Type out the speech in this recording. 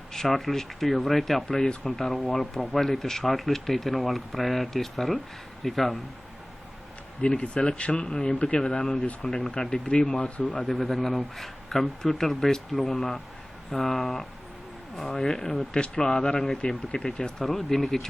Short list ఎవరైతే apply చేసుకుంటారో వాళ్ళ ప్రొఫైల్ అయితే షార్ట్ లిస్ట్ అయితేనే వాళ్ళకి ప్రయారిటీ ఇస్తారు. ఇక దీనికి సెలక్షన్ ఎంపిక విధానం చూసుకుంటే కనుక డిగ్రీ మార్క్స్, అదేవిధంగాను కంప్యూటర్ బేస్డ్లో ఉన్న టెస్ట్లో ఆధారంగా అయితే ఎంపిక అయితే చేస్తారు. దీనికి.